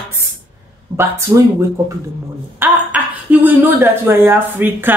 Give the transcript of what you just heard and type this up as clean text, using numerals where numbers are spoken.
But when you wake up in the morning, you will know that you are in Africa.